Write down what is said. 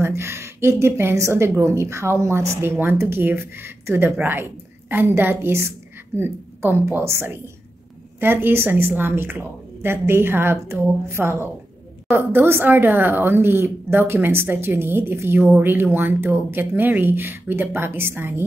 It depends on the groom if how much they want to give to the bride, and that is compulsory. That is an Islamic law that they have to follow. So those are the only documents that you need if you really want to get married with a Pakistani.